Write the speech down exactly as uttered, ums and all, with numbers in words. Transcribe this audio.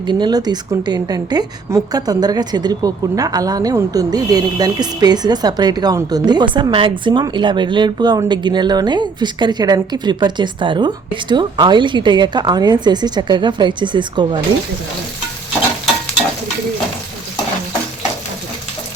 గిన్నెలో తీసుకుంటే ఏంటంటే ముక్క తొందరగా చెదిరిపోకుండా అలానే ఉంటుంది, దేనికి దానికి స్పేస్గా సపరేట్గా ఉంటుంది. అందుకోసం మాక్సిమం ఇలా వెడల్పుగా ఉండే గిన్నెలోనే ఫిష్ కర్రీ చేయడానికి ప్రిఫర్ చేస్తారు. Next oil heat అయ్యాక ఆనియన్స్ వేసి చక్కగా ఫ్రై చేసేసుకోవాలి.